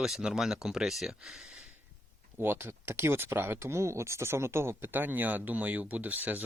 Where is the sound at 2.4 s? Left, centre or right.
Right.